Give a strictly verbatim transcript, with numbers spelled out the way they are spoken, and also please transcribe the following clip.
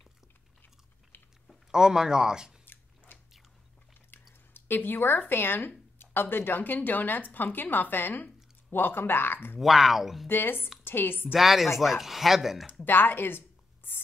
Oh my gosh. If you are a fan of the Dunkin' Donuts pumpkin muffin, welcome back. Wow. This tastes like That is like that. heaven. That is